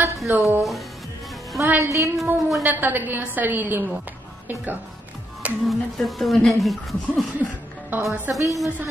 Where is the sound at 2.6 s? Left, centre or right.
Right.